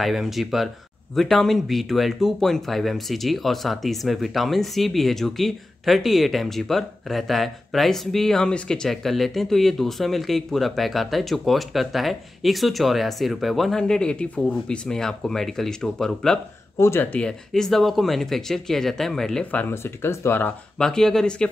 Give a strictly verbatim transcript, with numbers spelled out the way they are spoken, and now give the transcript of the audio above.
M G पर, vitamin B twelve two point five M C G और साथ ही इसमें विटामिन सी भी है जो कि अड़तीस एम जी पर रहता है। प्राइस भी हम इसके चेक कर लेते हैं तो ये दो सौ एम एल का एक पूरा पैक आता है जो कॉस्ट करता है एक सौ चौरासी रुपये, one hundred eighty four rupees में ये आपको मेडिकल स्टोर पर उपलब्ध हो जाती है। इस दवा को मैन्युफैक्चर किया जाता है मेडले फार्मास्यूटिकल्स द्वारा। बाकी अगर इसके